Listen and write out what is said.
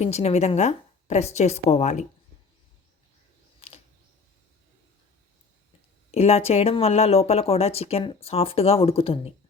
చూపించిన విధంగా ప్రెస్ చేసుకోవాలి. ఇలా చేయడం వల్ల లోపల కూడా చికెన్ సాఫ్ట్గా ఉడుకుతుంది.